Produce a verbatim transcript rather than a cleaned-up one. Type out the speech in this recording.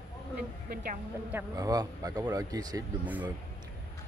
Bên, bên trong. Bên trong. Phải không? Bà có bắt đầu chia sẻ giùm mọi người.